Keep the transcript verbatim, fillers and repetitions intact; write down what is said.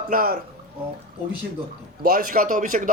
আপনার? অ- অভিষেক দত্ত। বয়স কত অভিষেক?